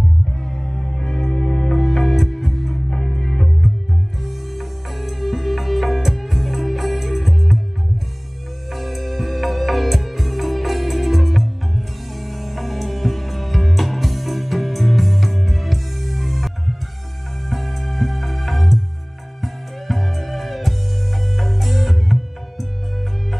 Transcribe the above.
(no speech)